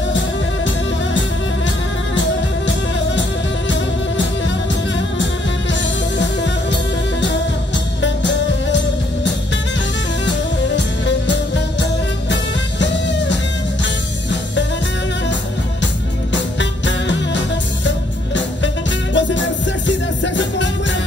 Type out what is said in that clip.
Wasn't that sexy, that saxophone player?